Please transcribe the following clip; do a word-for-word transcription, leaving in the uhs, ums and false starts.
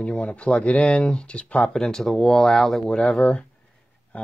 When you want to plug it in, just pop it into the wall outlet, whatever.